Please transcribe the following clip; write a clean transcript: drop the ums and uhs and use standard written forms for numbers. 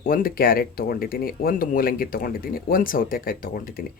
ಒಂದು ಕ್ಯಾರೆಟ್ ತೊಗೊಂಡಿದ್ದೀನಿ, ಒಂದು ಮೂಲಂಗಿ ತೊಗೊಂಡಿದ್ದೀನಿ, ಒಂದು ಸೌತೆಕಾಯಿ ತೊಗೊಂಡಿದ್ದೀನಿ.